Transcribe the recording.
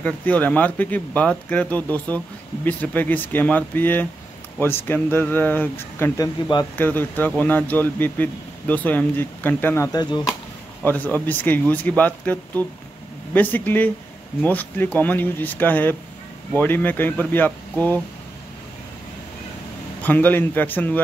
करती है। और MRP की बात करें तो 220 रुपये की इसकी MRP है। और इसके अंदर कंटेंट की बात करें तो itraconazole BP 200 mg content आता है जो। और अब इसके यूज़ की बात करें तो basically mostly common use इसका है बॉडी में कहीं पर भी आपको फंगल इन्फेक्शन हुआ।